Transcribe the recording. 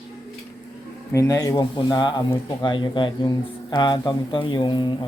May naiwan po na amoy po kayo kahit yung tawag nito, yung.